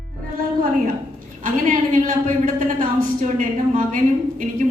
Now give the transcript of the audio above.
എല്ലാവർക്കും അറിയാം. അങ്ങനെയാണ് ഞങ്ങൾ അപ്പോൾ ഇവിടെ തന്നെ താമസിച്ചുകൊണ്ട് എന്റെ മകനും എനിക്ക്.